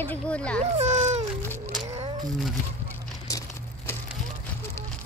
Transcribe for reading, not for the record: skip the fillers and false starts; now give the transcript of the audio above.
Regular.